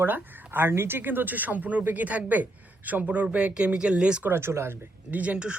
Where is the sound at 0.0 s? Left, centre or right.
Right.